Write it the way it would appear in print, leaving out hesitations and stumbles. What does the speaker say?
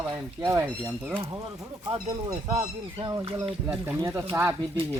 એમ કહેવાય છે આમ તો. સવારે થોડું ખાધેલું હોય, ચા પીને ક્યાં ગયેલા હોય. એટલે તમે તો ચા પીધી છે.